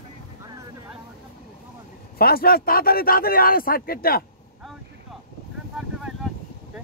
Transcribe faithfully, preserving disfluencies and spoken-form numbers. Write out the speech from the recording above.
First first তাড়াতাড়ি তাড়াতাড়ি, আরে সাইড কেটটা।